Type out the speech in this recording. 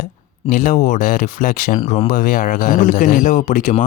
நிலவோட reflection ரொம்பவே அழகாக இருந்தது. நிலவு பிடிக்குமா?